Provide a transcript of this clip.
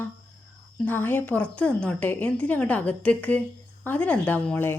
നായ പുറത്ത് നിന്നോട്ടെ, എന്തിനങ്ങോട്ട് അകത്തേക്ക്? അതിനെന്താ മോളെ?